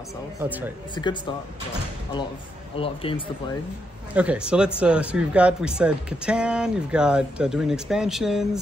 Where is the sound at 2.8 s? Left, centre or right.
Centre.